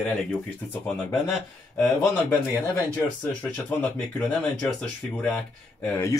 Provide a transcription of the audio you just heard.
Elég jó kis cuccok vannak benne. Vannak benne ilyen Avengers-ös, vagy hát vannak még külön Avengers-ös figurák.